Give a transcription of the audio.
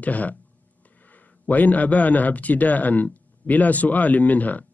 انتهى. وإن أبانها ابتداء بلا سؤال منها.